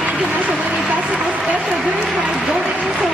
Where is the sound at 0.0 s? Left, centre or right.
Right.